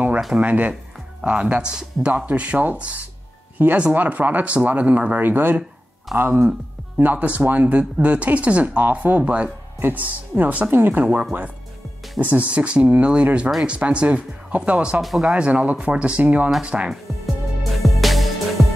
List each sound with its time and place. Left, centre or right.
0.4 s speech: right
2.1 s speech: right
7.0 s speech: right
15.0 s speech: centre
15.2 s speech: right
17.8 s music: centre